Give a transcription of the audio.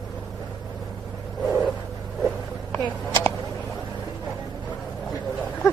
Okay.